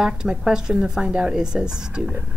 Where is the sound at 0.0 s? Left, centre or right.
Centre.